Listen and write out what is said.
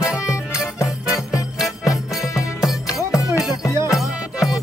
(no speech)